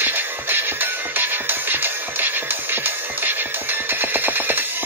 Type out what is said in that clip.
(no speech)